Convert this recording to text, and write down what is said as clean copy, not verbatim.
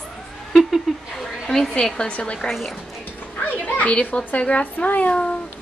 Let me see a closer look right here. Beautiful Tograss smile.